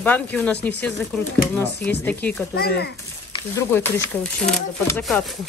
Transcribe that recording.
Банки у нас не все с закруткой. У нас есть такие, которые с другой крышкой вообще надо, под закатку.